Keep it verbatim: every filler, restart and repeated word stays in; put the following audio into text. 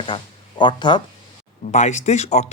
টাকা, অর্থাৎ বাইশ তেইশ অর্থ।